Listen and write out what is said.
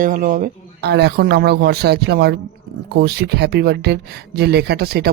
ভালোভাবে। আর এখন আমরা ঘর সাজাচ্ছিলাম, আর কৌশিক হ্যাপি বার্থডের যে লেখাটা সেটা।